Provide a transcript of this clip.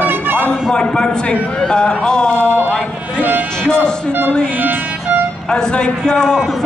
Islandwide Boating are, I think, just in the lead as they go off the